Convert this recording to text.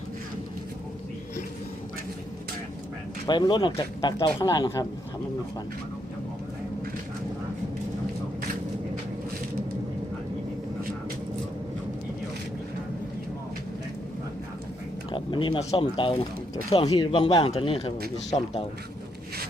ไฟมันล้นออกจากปากเตาข้างล่างนะครับทำให้มีควัน ครับวันนี้มาซ่อมเตานะช่วงที่ว่างๆตอนนี้ครับผมจะซ่อมเตา